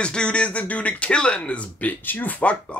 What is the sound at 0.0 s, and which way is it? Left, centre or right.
Speech, centre.